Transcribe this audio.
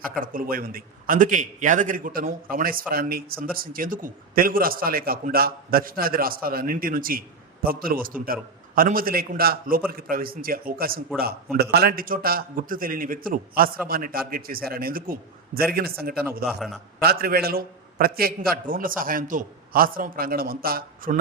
అక్కడ కొలువై ఉంది. అందుకే యాదగిరిగుట్టను, రమణేశ్వరాన్ని సందర్శించేందుకు తెలుగు రాష్ట్రాలే కాకుండా దక్షిణాది రాష్ట్రాలన్నింటి నుంచి భక్తులు వస్తుంటారు. అనుమతి లేకుండా లోపలికి ప్రవేశించే అవకాశం కూడా ఉండదు. అలాంటి చోట గుర్తు తెలియని వ్యక్తులు ఆశ్రమాన్ని టార్గెట్ చేశారనేందుకు జరిగిన సంఘటన ఉదాహరణ. రాత్రి వేళలో ప్రత్యేకంగా డ్రోన్ల సహాయంతో ఆశ్రమ ప్రాంగణం అంతా క్షుణ్ణంగా.